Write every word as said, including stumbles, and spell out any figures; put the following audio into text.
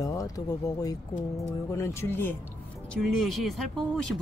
두고 보고 있고, 요거는 줄리엣. 줄리엣이 살포시.